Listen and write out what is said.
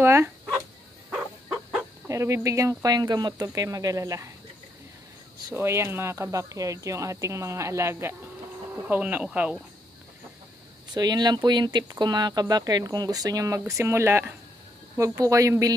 Ah. Pero bibigyan ko kayong gamot, huwag kayo mag-alala. So ayan mga ka-backyard, yung ating mga alaga. Uhaw na uhaw. So yun lang po yung tip ko mga ka-backyard, kung gusto nyo magsimula, huwag po kayong bili.